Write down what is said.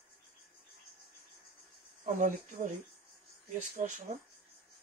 আমরা লিখতে পারি পি স্কোয়ার সমান।